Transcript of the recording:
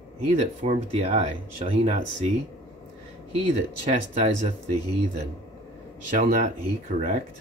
He that formed the eye, shall he not see? He that chastiseth the heathen, shall not he correct?